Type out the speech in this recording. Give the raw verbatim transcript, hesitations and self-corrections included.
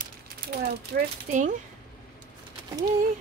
While thrifting. Yay!